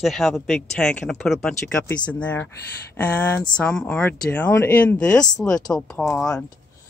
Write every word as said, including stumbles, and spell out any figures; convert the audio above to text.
They have a big tank and I put a bunch of guppies in there, and some are down in this little pond.